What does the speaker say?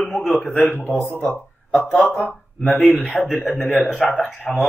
الموجي، وكذلك متوسطة الطاقة ما بين الحد الأدنى للأشعة تحت الحمراء.